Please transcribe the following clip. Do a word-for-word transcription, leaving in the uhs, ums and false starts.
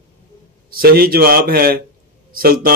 सही जवाब है सुल्तान।